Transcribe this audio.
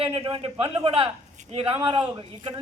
అయినటువంటి పనులు కూడా ఈ రామారావు ఇక్కడ.